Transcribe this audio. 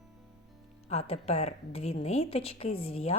А тепер дві ниточки зв'язуємо.